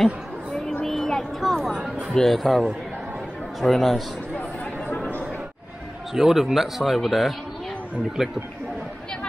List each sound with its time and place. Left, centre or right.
0.0 s a sound: centre
2.1 s speech: centre
4.9 s chatter: left
6.1 s speech: centre